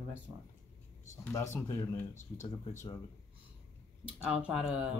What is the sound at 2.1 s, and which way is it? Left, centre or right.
Speech, left.